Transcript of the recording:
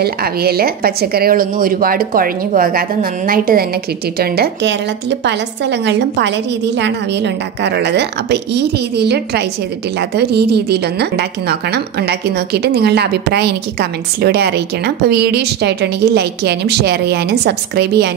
അവിയൽ പച്ചക്കറികളൊന്നും ഒരുപാട് കുഴഞ്ഞു പോകാതെ നന്നായിട്ട് തന്നെ കിട്ടിയിട്ടുണ്ട്. കേരളത്തിൽ പല സ്ഥലങ്ങളിലും പല രീതിയിലാണ് അവിയൽ ഉണ്ടാക്കാറുള്ളത്. അപ്പോൾ ഈ രീതിയിൽ ട്രൈ ചെയ്തിട്ടില്ലാത്തവർ ഈ രീതിയിലൊന്ന് ഉണ്ടാക്കി നോക്കണം. ഉണ്ടാക്കി നോക്കിയിട്ട് നിങ്ങളുടെ അഭിപ്രായം എനിക്ക് കമൻസിലൂടെ അറിയിക്കണം. അപ്പോൾ വീഡിയോ ഇഷ്ടമായിട്ടുണ്ടെങ്കിൽ ലൈക്ക് ചെയ്യാനും ഷെയർ ചെയ്യാനും സബ്സ്ക്രൈബ് ചെയ്യാനും.